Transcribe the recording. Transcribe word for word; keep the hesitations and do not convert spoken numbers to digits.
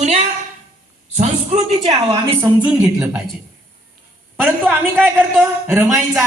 जुन्या संस्कृतीचे आहो, आम्ही समजून घेतलं पाहिजे. परंतु आम्ही काय करतो? रमाईचा.